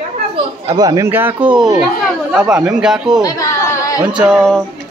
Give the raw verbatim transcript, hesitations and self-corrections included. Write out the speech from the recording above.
अब हामी पनि गएको, अब हामी पनि गएको। हुन्छ।